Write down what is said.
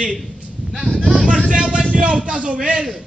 Não, O Marcelo é meu, estás a ver?